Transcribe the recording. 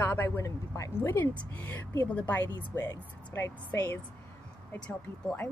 I wouldn't be able to buy these wigs. That's what I say is I tell people I